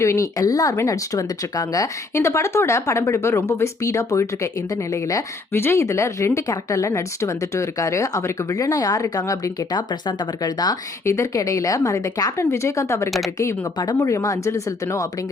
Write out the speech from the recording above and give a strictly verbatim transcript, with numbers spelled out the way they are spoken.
ஹீரோயினி எல்லாருமே நடிச்சிட்டு வந்துட்டு இருக்காங்க. இந்த படத்தோட படப்பிடிப்பு ரொம்பவே ஸ்பீடா போயிட்டு இருக்க இந்த நிலையில விஜய் இதுல ரெண்டு கேரக்டர்ல நடிச்சிட்டு வந்துட்டு இருக்காரு. அவருக்கு வில்லனா யார் இருக்காங்க அப்படின்னு கேட்டா பிரசாந்த் அவர்கள் தான். இதற்கிடையில மறைந்த கேப்டன் விஜயகாந்த் அவர்களுக்கு இவங்க படம் மூலியமா அஞ்சலி செலுத்தணும் அப்படிங்கிற.